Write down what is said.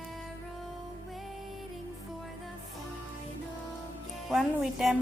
One vitamin.